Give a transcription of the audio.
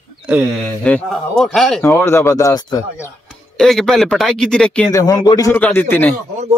اے ہے۔ ہاں، ہور خیر ہے؟ ہور زبردست۔ ایہہ کہ پہلے پٹائی کیتی رکھی نے تے ہن گوڈی شروع کر دتی نے۔ ہن۔